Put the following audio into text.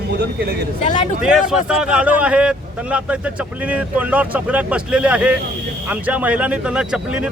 ते स्वतः गाढव आहेत. त्यांना आता इथं चपलीने तोंडावर चपऱ्यात बसलेले आहे. आमच्या महिलांनी त्यांना चपलीने.